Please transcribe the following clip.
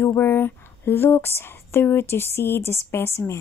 Viewer looks through to see the specimen.